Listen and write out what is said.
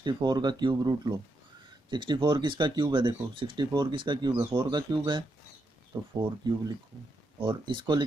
64 का cube root लो। 64 किसका cube है? देखो 64 किसका क्यूब है, 4 का क्यूब है, तो 4 क्यूब लिखो। और इसको।